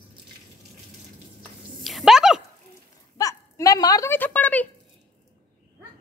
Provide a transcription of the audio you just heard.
बाबू मैं मार दूंगी थप्पड़ अभी।